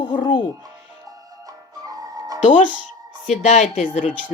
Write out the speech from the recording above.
Гру. Тож сідайте зручно.